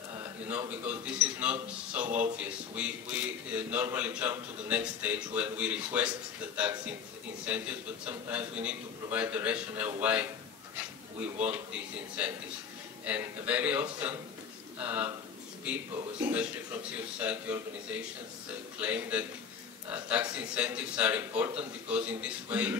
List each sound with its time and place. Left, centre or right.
0.5 s a man's voice: centre
17.2 s a man's voice: centre
18.8 s a man's voice: centre